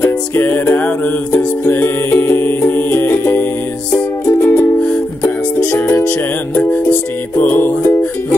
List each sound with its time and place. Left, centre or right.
0.0 s music: left
4.8 s music: centre
5.8 s music: left